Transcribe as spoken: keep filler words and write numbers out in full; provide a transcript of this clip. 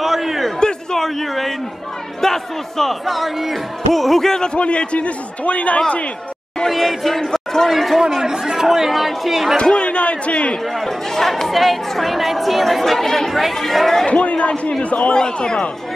Our year. This is our year, Aiden. That's what's up. It's our year. Who, who cares about twenty eighteen? This is twenty nineteen. twenty eighteen, twenty twenty. This is twenty nineteen. twenty nineteen. Just have to say it's twenty nineteen. Let's make it a great year. twenty nineteen is all that's about.